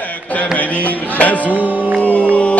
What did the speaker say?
80 خازوق.